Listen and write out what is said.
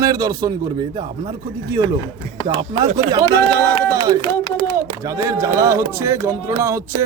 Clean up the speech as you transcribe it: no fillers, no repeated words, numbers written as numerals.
দর্শন করবে, এতে আপনার ক্ষতি কি হলো? আপনার ক্ষতি, আপনার জ্বালা কোথায়? যাদের জ্বালা হচ্ছে, যন্ত্রণা হচ্ছে।